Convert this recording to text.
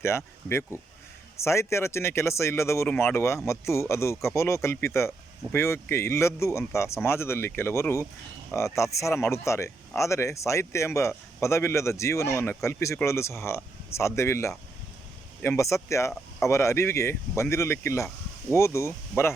ಬೇಕು. ಸಾಹಿತ್ಯ ರಚನೆ ಕೆಲಸ ಇಲ್ಲದವರು ಮಾಡುವ ಮತ್ತು ಅದು ಕಪೋಲಕಲ್ಪಿತ, ಉಪಯೋಗಕ್ಕೆ ಇಲ್ಲದ್ದು ಅಂತ ಸಮಾಜದಲ್ಲಿ ಕೆಲವರು ತಾತ್ಸಾರ ಮಾಡುತ್ತಾರೆ. ಆದರೆ ಸಾಹಿತ್ಯ ಎಂಬ ಪದವಿಲ್ಲದ ಜೀವನವನ್ನು ಕಲ್ಪಿಸಿಕೊಳ್ಳಲು ಸಹ ಸಾಧ್ಯವಿಲ್ಲ ಎಂಬ ಸತ್ಯ ಅವರ ಅರಿವಿಗೆ ಬಂದಿರಲಿಕ್ಕಿಲ್ಲ. ಓದು ಬರಹ.